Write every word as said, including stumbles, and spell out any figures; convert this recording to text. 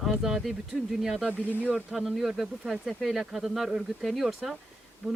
Azadi bütün dünyada biliniyor, tanınıyor ve bu felsefeyle kadınlar örgütleniyorsa.